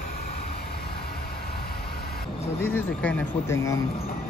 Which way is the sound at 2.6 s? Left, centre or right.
Centre.